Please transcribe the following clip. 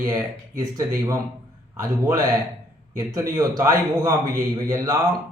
இஷ்ட தெய்வம். அதுபோல எத்தனையோ தாய் மூகாம்பிகை, இவையெல்லாம்.